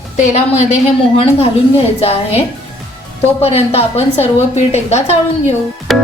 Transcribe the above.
तेलामध्ये हे मोहन घालून घ्यायचं आहे. तोपर्यंत आपण सर्व पीठ एकदा चाळून घेऊ.